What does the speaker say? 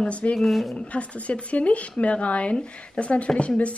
Deswegen passt es jetzt hier nicht mehr rein. Das ist natürlich ein bisschen